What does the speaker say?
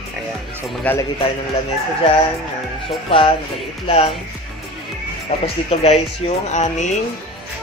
Ayan. So maglalagay tayo ng lamesa dyan, ng sofa na maliit lang. Tapos dito guys, yung aming